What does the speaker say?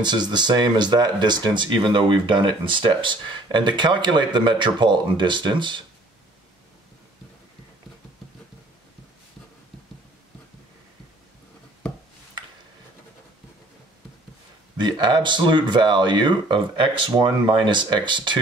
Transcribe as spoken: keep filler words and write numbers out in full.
Is the same as that distance, even though we've done it in steps. And to calculate the metropolitan distance, the absolute value of x one minus x two.